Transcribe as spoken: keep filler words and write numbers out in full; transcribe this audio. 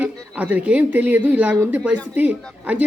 అతనికి ఏం తెలియదు, ఇలా ఉంది పరిస్థితి అని.